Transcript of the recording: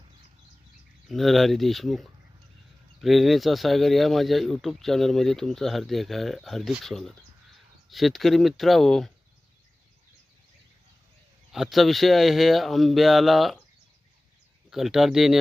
नरहरी देशमुख, प्रेरणेचा सागर या माझ्या यूट्यूब चॅनलमध्ये तुमचं हार्दिक हार्दिक स्वागत. शेतकरी मित्रांनो, आजचा विषय आहे आंब्याला कलटार देणे.